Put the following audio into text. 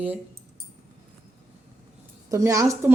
तर मी आज तुम्हाला.